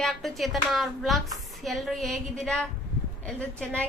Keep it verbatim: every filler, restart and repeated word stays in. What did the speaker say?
Back to Chetana R vlogs. ಎಲ್ಲರೂ ಹೇಗಿದ್ದೀರಾ? ಎಲ್ಲರೂ ಚೆನ್ನಾಗಿ.